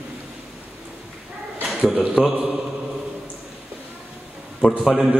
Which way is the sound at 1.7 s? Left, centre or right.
Centre.